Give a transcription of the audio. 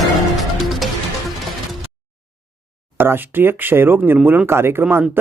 राष्ट्रीय क्षयरोग निर्मूलन कार्यक्रमांतर्गत.